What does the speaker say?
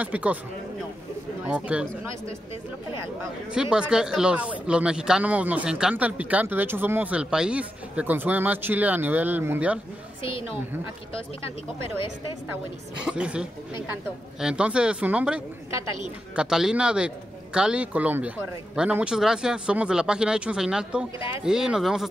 Es picoso. No, no es picoso. No, esto es lo que le da el power. Sí, pues es que los mexicanos nos encanta el picante. De hecho, somos el país que consume más chile a nivel mundial. Sí, no, aquí todo es picantico, pero este está buenísimo. Sí, sí. Me encantó. Entonces, ¿su nombre? Catalina. Catalina de Cali, Colombia. Correcto. Bueno, muchas gracias. Somos de la página Hecho en Sain Alto. Gracias. Y nos vemos.